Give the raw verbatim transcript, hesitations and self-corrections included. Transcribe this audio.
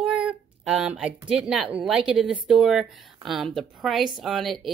Um, I did not like it in the store. Um, the price on it